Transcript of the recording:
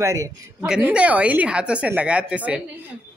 बारी है, गंदे ऑयली हाथों से लगाते से।